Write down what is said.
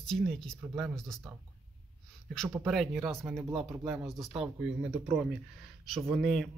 Постійно якісь проблеми з доставкою. Якщо попередній раз в мене була проблема з доставкою в Медопромі, що вони